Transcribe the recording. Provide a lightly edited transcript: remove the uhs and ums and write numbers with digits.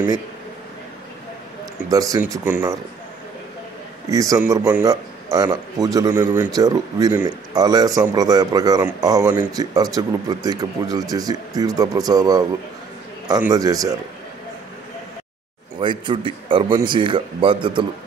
దర్శించుకున్నారు. ఈ సందర్భంగా ఆయన పూజలు నిర్వహించారు. వీరిని ఆలయ సాంప్రదాయ ప్రకారం ఆహ్వానించి అర్చకులు ప్రత్యేక పూజలు చేసి తీర్థ ప్రసాదాలు అందజేశారు. రాయచోటి అర్బన్ సీఐగా బాధ్యతలు.